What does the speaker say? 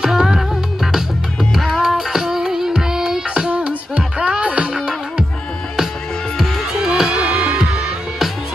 Nothing makes sense without you.